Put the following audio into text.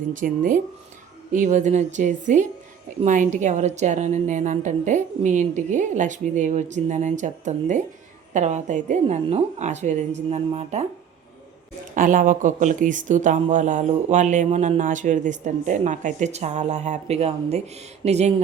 ఈ వదిన వచ్చేసి మా ఇంటికి ఎవరు వచ్చారని నేను అంటుంటే మీ ఇంటికి లక్ష్మీదేవి వచ్చిందని అని చెప్తుంది. తర్వాత అయితే నన్ను ఆశీర్వదించిందనమాట. అలా ఒక్కొక్కరికి ఇస్తూ తాంబూలాలు, వాళ్ళేమో నన్ను ఆశీర్వదిస్తుంటే నాకైతే చాలా హ్యాపీగా ఉంది నిజంగా.